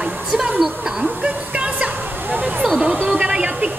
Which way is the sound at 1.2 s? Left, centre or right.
Right.